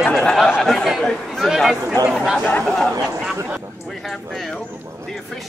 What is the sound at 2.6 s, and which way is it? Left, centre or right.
Speech, centre.